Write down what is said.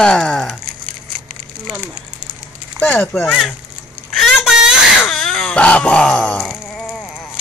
Mama. Papa. Papa.